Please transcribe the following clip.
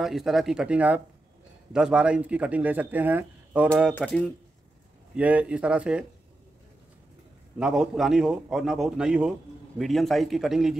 इस तरह की कटिंग आप 10-12 इंच की कटिंग ले सकते हैं। और कटिंग ये इस तरह से ना बहुत पुरानी हो और ना बहुत नई हो, मीडियम साइज़ की कटिंग लीजिए।